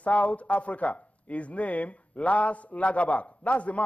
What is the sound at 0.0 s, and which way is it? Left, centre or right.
A man's voice, left.